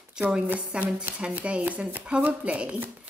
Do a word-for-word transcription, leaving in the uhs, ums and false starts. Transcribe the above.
during this seven to ten days. And probably